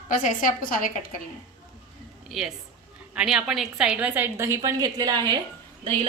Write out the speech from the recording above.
बस ऐसे आपको सारे कट कर लेना. येस, आणि आपण एक side by side दही पण घेतलेलं आहे. दहीला.